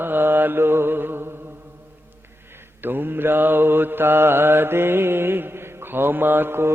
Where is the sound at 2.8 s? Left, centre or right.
Right.